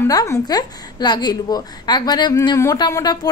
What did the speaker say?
আমরা মুখে লাগিয়ে নেবো। একবারে মোটা মোটা।